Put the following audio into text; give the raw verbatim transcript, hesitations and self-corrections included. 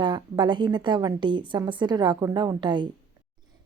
బలహీనత వంటి సమస్యలు రాకుండా ఉంటాయి.